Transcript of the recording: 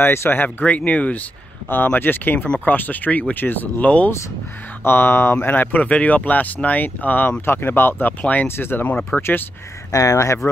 Guys, so I have great news. I just came from across the street, which is Lowe's, and I put a video up last night talking about the appliances that I'm going to purchase, and I have